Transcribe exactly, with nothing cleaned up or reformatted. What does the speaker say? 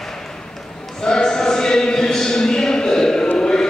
Strax passering tusen meter och då är